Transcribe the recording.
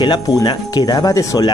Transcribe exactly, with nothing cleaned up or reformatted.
Que la puna quedaba desolada.